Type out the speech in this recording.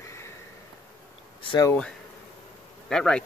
So, that right